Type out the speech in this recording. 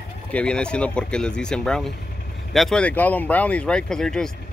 Que viene siendo porque les dicen brownie. That's why they call them brownies, right? Because they're just